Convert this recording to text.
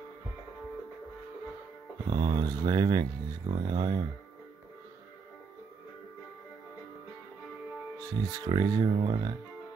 Oh, he's leaving. He's going higher. See, it's crazy or what?